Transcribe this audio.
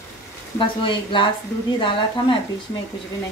बस वो एक गिलास दूध ही डाला था मैं, बीच में कुछ भी नहीं।